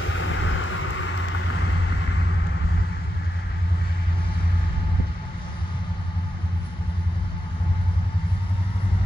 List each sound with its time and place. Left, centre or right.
0.0 s vehicle: left